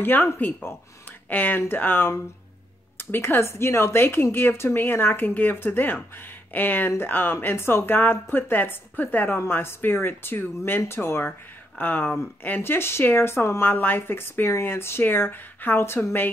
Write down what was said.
Young people. And because, you know, they can give to me and I can give to them. And so God put that on my spirit to mentor and just share some of my life experience, share how to